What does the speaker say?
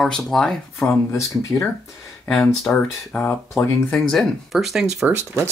Power supply from this computer and start plugging things in. First things first, let's